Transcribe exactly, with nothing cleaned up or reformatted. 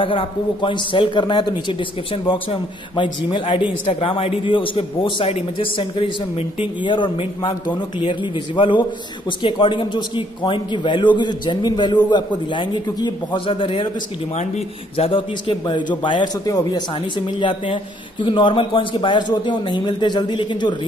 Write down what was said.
अगर आपको वो कॉइन सेल करना है तो नीचे डिस्क्रिप्शन बॉक्स में हमारी Gmail I D, Instagram I D दी है, उस पर both side images send करिए जिसमें मिंटिंग ईयर और मिंट मार्क दोनों क्लियरली विजिबल हो। उसके अकॉर्डिंग हम जो उसकी कॉइन की वैल्यू होगी, जो जेन्युइन वैल्यू होगी, आपको दिलाएंगे, क्योंकि ये बहुत ज्यादा रेयर है तो इसकी डिमांड भी ज्यादा होती है। इसके जो बायर्स होते हैं वो भी आसानी से मिल जाते हैं, क्योंकि नॉर्मल कॉइन्स के बायर्स होते हैं वो नहीं मिलते जल्दी, लेकिन जो।